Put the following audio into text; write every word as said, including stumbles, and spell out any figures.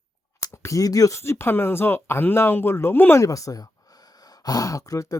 비디오 수집하면서 안 나온 걸 너무 많이 봤어요. 아, 그럴 때.